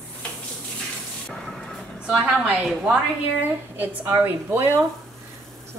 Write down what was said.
So I have my water here. It's already boiled. So